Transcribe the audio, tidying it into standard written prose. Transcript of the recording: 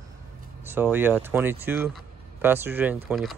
So yeah, 22 passenger and 24.